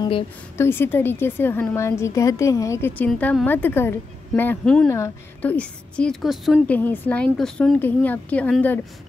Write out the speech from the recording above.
तो इसी तरीके से हनुमान जी कहते हैं कि चिंता मत कर, मैं हूँ ना। तो इस चीज़ को सुन के ही, इस लाइन को सुन के ही आपके अंदर।